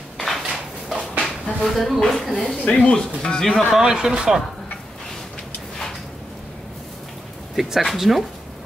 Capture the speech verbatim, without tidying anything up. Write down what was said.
Tá faltando música, né, gente? Sem música, os vizinhos já estão enchendo o saco. Tem que sacudir de novo?